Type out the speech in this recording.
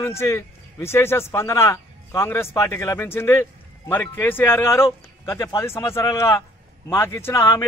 నుంచి విశేష స్పందన కాంగ్రెస్ పార్టీకి లభించింది. మరి కేసీఆర్ గారు గత 10 సంవత్సరాలుగా మాకిచ్చిన హామీ.